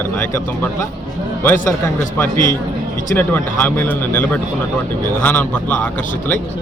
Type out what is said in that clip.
నాయకత్వం పట్ల, వైఎస్ఆర్ కాంగ్రెస్ పార్టీ ఇచ్చినటువంటి హామీలను నిలబెట్టుకున్నటువంటి విధానం పట్ల ఆకర్షితులై.